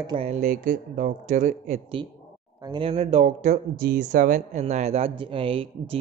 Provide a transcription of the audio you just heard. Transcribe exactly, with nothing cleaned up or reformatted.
ക്ലാനിലേക്ക് doctor എത്തി. അങ്ങനെയാണ് doctor G seven എന്നായത്. ആ ജി.